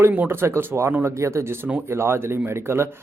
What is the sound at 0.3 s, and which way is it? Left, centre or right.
Speech, right.